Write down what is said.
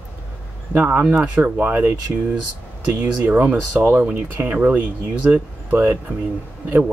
Now, I'm not sure why they choose to use the Aroamas Solar when you can't really use it, but I mean, it